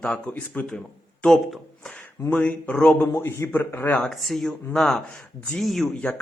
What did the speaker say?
Так, іспитуємо. Тобто ми робимо гіперреакцію на дію, яка